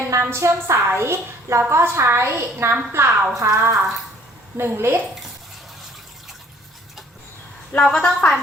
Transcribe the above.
น้ำเชื่อมใส แล้วก็ใช้น้ำเปล่าค่ะ 1 ลิตร เราก็ตั้งไฟ